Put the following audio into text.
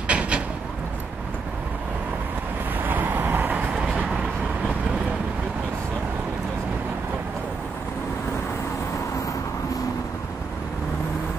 Starp citu, ka šobrīd reāli pirmais sākotnējais.